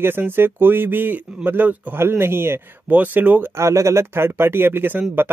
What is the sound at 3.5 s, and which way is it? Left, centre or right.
Speech, right.